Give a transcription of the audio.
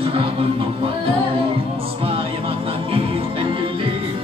Graven nog maar door. Zwaai je maar naar hier en je leeft.